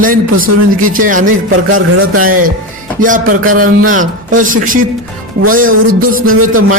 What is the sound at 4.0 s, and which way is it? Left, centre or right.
Speech, right.